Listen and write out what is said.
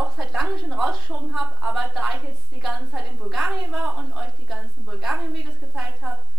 Auch seit langem schon rausgeschoben habe, aber da ich jetzt die ganze Zeit in Bulgarien war und euch die ganzen Bulgarien-Videos gezeigt habe,